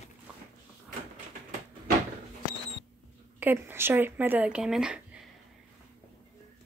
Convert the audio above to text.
Okay, sorry, my dad came in.